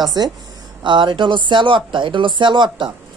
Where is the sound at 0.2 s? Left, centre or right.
Right.